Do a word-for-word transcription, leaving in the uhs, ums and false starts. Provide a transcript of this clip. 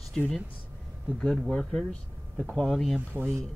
Students, the good workers, the quality employees.